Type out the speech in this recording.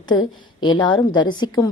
எல்லாரும் தரிசிக்கும்.